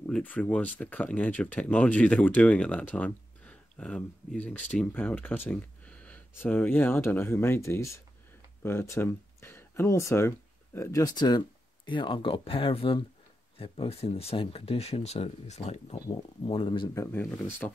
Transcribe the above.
Literally was the cutting edge of technology they were doing at that time, using steam-powered cutting. So yeah, I don't know who made these, but and also just to, yeah, I've got a pair of them. They're both in the same condition, so it's like not one of them isn't better than the other. Look at the stuff.